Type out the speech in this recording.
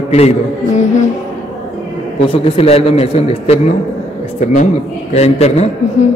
Cleido. Por eso que se le da la denominación de esterno, esternón, que es interna.